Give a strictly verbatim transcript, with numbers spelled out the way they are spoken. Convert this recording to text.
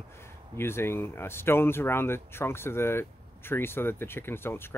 Using uh, stones around the trunks of the tree so that the chickens don't scratch.